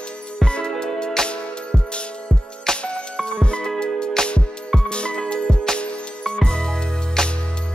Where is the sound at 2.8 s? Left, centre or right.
Left.